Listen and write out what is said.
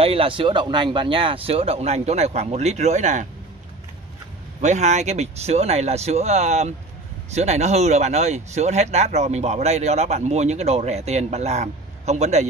Đây là sữa đậu nành bạn nha, sữa đậu nành chỗ này khoảng 1,5 lít nè. Với hai cái bịch sữa này là sữa này nó hư rồi bạn ơi, sữa hết đát rồi mình bỏ vào đây, do đó bạn mua những cái đồ rẻ tiền bạn làm không vấn đề gì.